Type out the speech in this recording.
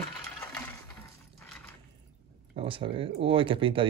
Vamos a ver. Uy, qué pinta.